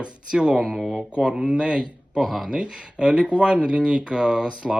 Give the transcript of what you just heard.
В цілому корм не поганий. Лікувальна лінійка слаб.